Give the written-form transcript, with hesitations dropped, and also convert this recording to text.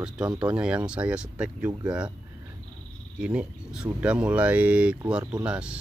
Contohnya yang saya setek juga ini sudah mulai keluar tunas.